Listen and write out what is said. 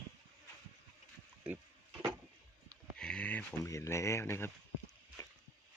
ผมเห็นแล้วนะครับ